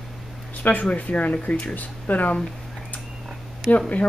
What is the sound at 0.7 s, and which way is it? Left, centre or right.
Speech, left.